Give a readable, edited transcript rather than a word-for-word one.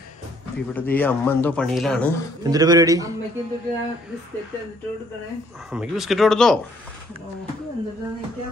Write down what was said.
ഇവിടെ ഈ അമ്മ എന്തോ പണിയിലാണ്. എന്തൊരു പരിപാടി? അമ്മയ്ക്ക് ബിസ്ക്കറ്റ് കൊടുത്തോ?